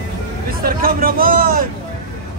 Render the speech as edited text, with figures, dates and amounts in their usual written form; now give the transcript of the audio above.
Mister Cameraman.